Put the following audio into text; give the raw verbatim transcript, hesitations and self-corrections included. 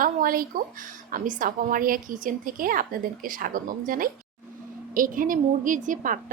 আসসালামু আলাইকুম, আমি সাফা মারিয়া কিচেন থেকে আপনাদেরকে স্বাগতম জানাই। এখানে মুরগির যে পাকটা।